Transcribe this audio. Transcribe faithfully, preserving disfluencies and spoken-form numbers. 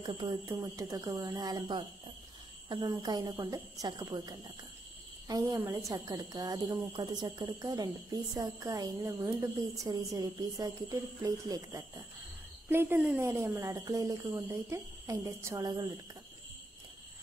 ഒക്കെ പേത്ത് മുറ്റത്തൊക്കെ വീണ് അലമ്പാവുന്നുണ്ട്. അപ്പം നമുക്ക് അതിനെ കൊണ്ട് ചക്ക പുഴുക്ക് ഉണ്ടാക്കാം. അതിന് നമ്മൾ ചക്ക എടുക്കുക, അധികം മൂക്കാത്ത ചക്ക എടുക്കുക, രണ്ട് പീസാക്കുക. അതിനെ വീണ്ടും പീസ് ചെറിയ ചെറിയ പീസാക്കിയിട്ട് ഒരു പ്ലേറ്റിലേക്ക് തട്ടുക. പ്ലേറ്റിൽ നിന്ന് നേരെ നമ്മൾ അടുക്കളയിലേക്ക് കൊണ്ടുപോയിട്ട് അതിന്റെ ചുളകൾ എടുക്കുക.